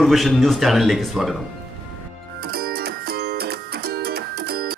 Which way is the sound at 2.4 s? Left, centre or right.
Right.